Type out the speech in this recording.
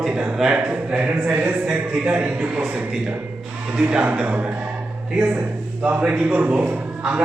Theta, right hand সাইডে sec theta into cosec theta, এই দুইটা আনতে হবে, ঠিক আছে? তো আমরা কি করব? আমরা